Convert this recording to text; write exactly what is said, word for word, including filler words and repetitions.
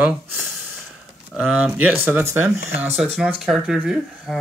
Well. Um, yeah, so that's them. Uh, so tonight's character review. Uh,